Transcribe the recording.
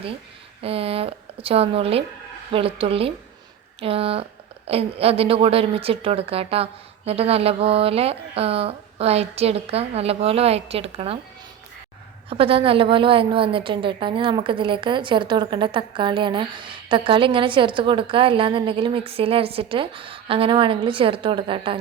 ചുവന്നുള്ളിയും വെളുത്തുള്ളിയും അതിന്റെ കൂടെ ഒരുമിച്ച് ഇട്ട് കൊടുക്കുക കേട്ടോ. എന്നിട്ട് നല്ലപോലെ വഴറ്റിയെടുക്കുക, നല്ലപോലെ വഴറ്റിയെടുക്കണം. അപ്പോൾ ഇതാ നല്ലപോലെ വഴന്ന് വന്നിട്ടുണ്ട് കേട്ടോ. ഇനി നമുക്കിതിലേക്ക് ചേർത്ത് കൊടുക്കേണ്ട തക്കാളിയാണ്. തക്കാളി ഇങ്ങനെ ചേർത്ത് കൊടുക്കുക, അല്ലാന്നുണ്ടെങ്കിൽ മിക്സിയിൽ അരച്ചിട്ട് അങ്ങനെ വേണമെങ്കിൽ ചേർത്ത് കൊടുക്കുക കേട്ടോ.